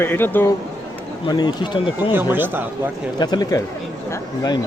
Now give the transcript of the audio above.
এটা তো মানে খ্রিস্টানদের কোন Porque é uma estátua aquela. ক্যাথলিকের জানি না।